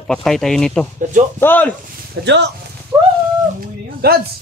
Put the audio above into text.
Patay tayo nito. Kadyo! Tol! Kadyo! Gads!